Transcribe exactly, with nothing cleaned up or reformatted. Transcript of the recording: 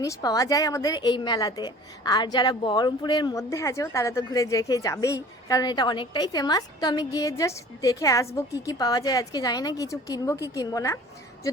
জিনিস পাওয়া যায় আমাদের এই মেলাতে। আর যারা বহরমপুরের মধ্যে আছো তারা তো ঘুরে দেখে যাবেই, কারণ এটা অনেকটাই ফেমাস। তো আমি গিয়ে জাস্ট দেখে আসবো কি কি পাওয়া যায়। আজকে জানি না কিছু কিনবো কি কিনবো না।